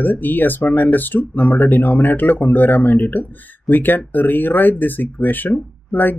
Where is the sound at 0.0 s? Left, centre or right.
Left.